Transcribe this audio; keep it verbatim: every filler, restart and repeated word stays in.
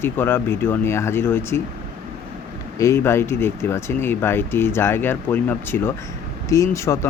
করা ভিডিও নিয়ে হাজির হয়েছি। এই বাড়িটি দেখতে পাচ্ছেন, এই বাড়িটি জায়গার পরিমাপ ছিল তিন শতাংশ।